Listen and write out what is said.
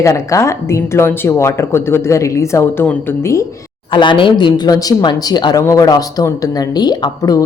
కనుక దీంట్లోంచి వాటర్ కొద్ది కొద్దిగా రిలీజ్ అవుతూ ఉంటుంది. అలానే దీంట్లోంచి మంచి అరోమా కూడా వస్తూ ఉంటుందండి. అప్పుడు